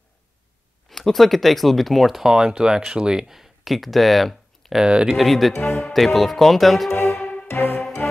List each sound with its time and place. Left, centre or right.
0.8 s speech: centre
4.7 s speech: centre
5.1 s speech: centre
5.7 s speech: left
5.9 s speech: centre
6.9 s music: left
8.0 s music: left